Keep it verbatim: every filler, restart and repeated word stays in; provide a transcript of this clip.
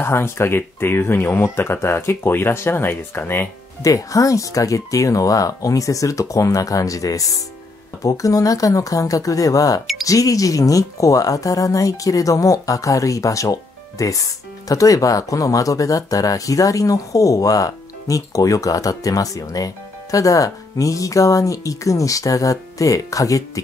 半日陰っていう風に思った方結構いらっしゃらないですかね。で、半日陰っていうのはお見せするとこんな感じです。僕の中の感覚では、じりじり日光は当たらないけれども明るい場所です。例えば、この窓辺だったら左の方は日光よく当たってますよね。ただ、右側に行くに従って陰って